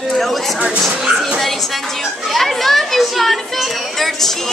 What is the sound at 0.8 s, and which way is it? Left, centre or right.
Music, centre.